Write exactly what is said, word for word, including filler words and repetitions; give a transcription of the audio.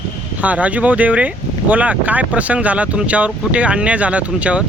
हां, राजूभाऊ देवरे, बोला, काय प्रसंग झाला तुमच्यावर? कुठे अन्याय झाला तुमच्यावर?